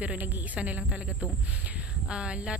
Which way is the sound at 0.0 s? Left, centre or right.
Right.